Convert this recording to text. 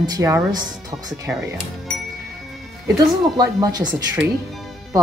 Antiaris toxicaria. It doesn't look like much as a tree,